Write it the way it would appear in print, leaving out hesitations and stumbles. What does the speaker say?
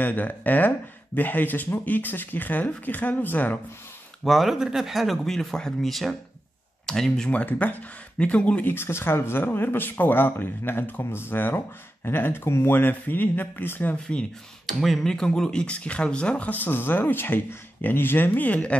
ماذا؟ R بحيث شنو؟ x اش كيخالف؟ كيخالف zéro. Voilà، درنا بحال قبيلة في واحد المثال، يعني مجموعة البحث، ملي كنقولوا x كتخالف zéro غير باش تبقاو عاقلين، هنا عندكم ال zéro، هنا عندكم moins l'infini، هنا plus l'infini. المهم ملي كنقولوا x كيخالف zéro خاص ال zéro يتحيد، يعني جميع.